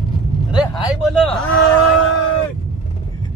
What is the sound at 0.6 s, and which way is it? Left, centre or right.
Speech, centre.